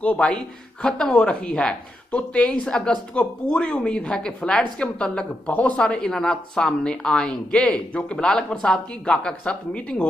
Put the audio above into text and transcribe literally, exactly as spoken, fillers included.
को भाई खत्म हो रही है। तो तेईस अगस्त को पूरी उम्मीद है कि फ्लाइट्स के मुतल्लिक बहुत सारे ऐलानात सामने आएंगे, जो कि बिलाल अकबर साहब की गाका के साथ मीटिंग हो।